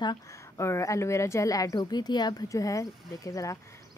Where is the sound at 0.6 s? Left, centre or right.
Left.